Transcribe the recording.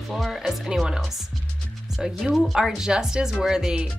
floor as anyone else. So you are just as worthy.